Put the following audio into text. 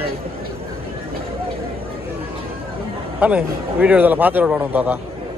ಅಣ್ಣ ವಿಡಿಯೋದೆಲ್ಲ ಪಾತ್ರೆ ನೋಡೋಣ.